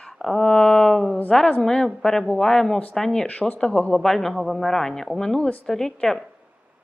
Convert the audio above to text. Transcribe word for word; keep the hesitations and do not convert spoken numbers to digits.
Е, Зараз ми перебуваємо в стані шостого глобального вимирання. У минуле століття.